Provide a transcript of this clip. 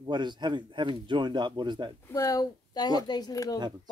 What is having joined up? What is that? Well, they have these little happens?